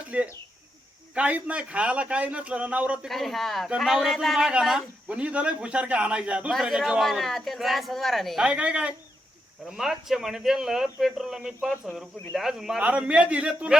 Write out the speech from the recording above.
असले काहीच नाही खायला, काही नसलं ना नवरा तिकडून तर हा, खायला नाही नवऱ्यातून मागा ना, पण इथं लय हुशारक्या आणायच्या दुसऱ्याच्या जीवावर. बाजीराव म्हणा, त्यांचं असंच वराने. काय काय काय? अरे मागच्या म्हणे त्यांना पेट्रोलला मी 5000 रुपये दिले, अजून अरे मी दिले तुला.